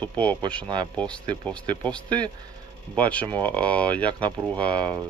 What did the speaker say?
Поступово починає повзти, повзти, повзти. Бачимо, як напруга.